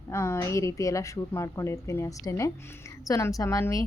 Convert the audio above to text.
ಈ ರೀತಿ ಎಲ್ಲ ಶೂಟ್ ಮಾಡ್ಕೊಂಡಿರ್ತೀನಿ ಅಷ್ಟೇ. ಸೊ ನಮ್ಮ ಸಮನ್ವಿ.